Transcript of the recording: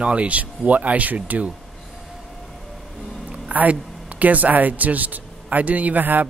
Knowledge what I should do. I guess I didn't even have.